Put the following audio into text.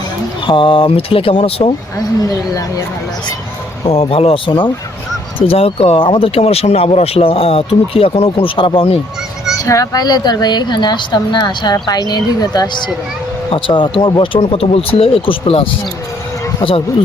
মিথিলা, কেমন আছো? আলহামদুলিল্লাহ ভাইয়া, ভালো আছি। ও, ভালো আছো না? তো যাই হোক, আমাদের ক্যামেরার সামনে আবার আসলাম। তুমি কি এখনো কোনো সাড়া পাওনি? সাড়া পাইলে তোর ভাই এখানে আসতাম না, সাড়া পাইনি এদিকে তো আসছিল। আচ্ছা, তোমার বয়স তখন কত বলছিলে? 21 প্লাস। আচ্ছা।